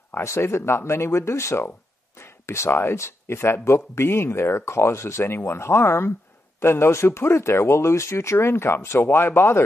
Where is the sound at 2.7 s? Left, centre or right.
Left.